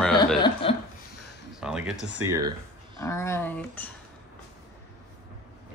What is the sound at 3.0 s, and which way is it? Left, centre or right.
Speech, centre.